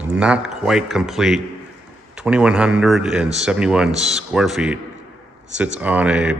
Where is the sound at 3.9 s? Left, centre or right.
Centre.